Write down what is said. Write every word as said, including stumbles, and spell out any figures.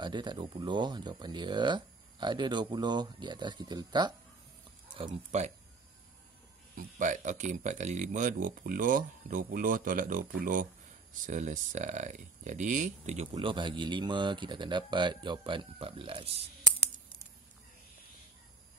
Ada tak dua puluh? Jawapan dia ada dua puluh. Di atas kita letak empat. empat. Okey, empat kali lima, dua puluh. dua puluh tolak dua puluh, selesai. Jadi, tujuh puluh bahagi lima, kita akan dapat jawapan empat belas.